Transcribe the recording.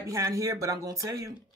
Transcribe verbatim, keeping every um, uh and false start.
Behind here, but I'm gonna tell you.